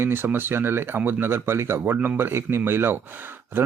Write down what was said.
સમસ્યાને લઈ આમોદ નગરપાલિકા વોર્ડ નંબર 1ની મહિલાઓ.